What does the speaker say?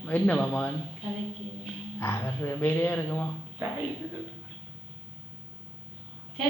என்னவா மகன்? கதைக்கு. அவர் வேலையாக இருக்குமா? சரி.